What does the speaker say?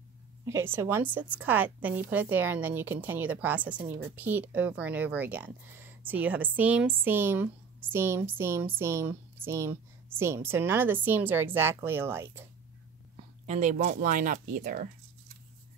Okay, so once it's cut, then you put it there and then you continue the process and you repeat over and over again. So you have a seam, seam, seam, seam, seam, seam, seam. So none of the seams are exactly alike, and they won't line up either.